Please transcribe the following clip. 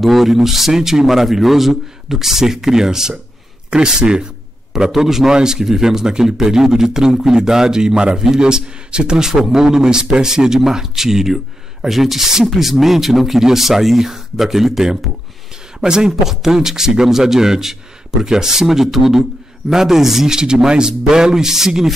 Inocente e maravilhoso do que ser criança. Crescer, para todos nós que vivemos naquele período de tranquilidade e maravilhas, se transformou numa espécie de martírio. A gente simplesmente não queria sair daquele tempo. Mas é importante que sigamos adiante, porque, acima de tudo, nada existe de mais belo e significativo.